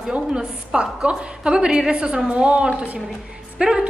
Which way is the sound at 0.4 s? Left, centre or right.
Centre.